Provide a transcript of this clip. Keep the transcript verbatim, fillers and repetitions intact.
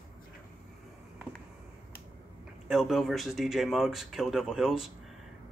Ill Bill versus D J Muggs, Kill Devil Hills.